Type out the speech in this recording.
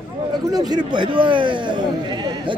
كلهم شري بوحدو.